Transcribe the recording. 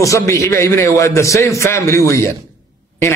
Muuse Biixi baa iibinaya, waa the same family weeyaan.